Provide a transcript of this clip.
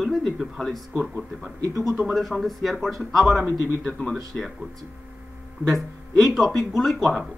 দেখবে ভালো স্কোর করতে পারবে। এটুকু তোমাদের সঙ্গে শেয়ার করেছি, আবার আমি টেবিলটা তোমাদের শেয়ার করছি। ব্যাস, এই টপিকগুলোই করাবো।